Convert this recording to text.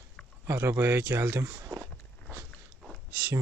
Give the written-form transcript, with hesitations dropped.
Arabaya geldim. Şimdi.